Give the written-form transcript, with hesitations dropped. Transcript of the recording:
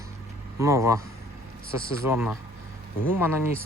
Нова всесезонна гума на ній.